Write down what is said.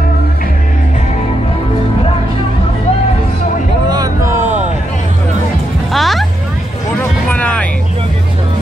Buon anno! Ah? Buon Kumanai!